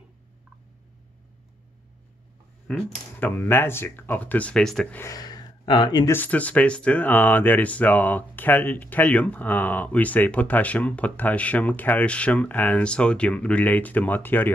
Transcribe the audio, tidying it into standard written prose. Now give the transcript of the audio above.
The magic of toothpaste. In this toothpaste, there is kalium, we say potassium, calcium, and sodium related material.